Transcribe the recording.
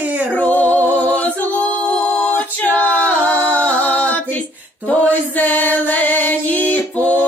Розлучатись, той зелені.